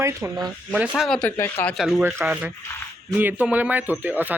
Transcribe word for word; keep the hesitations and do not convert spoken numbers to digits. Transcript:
माहीत होणार. मला सांगतच नाही का चालू आहे का नाही. मी येतो, मला माहीत होते असा.